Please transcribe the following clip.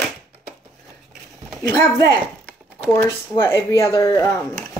You have that. Of course, what every other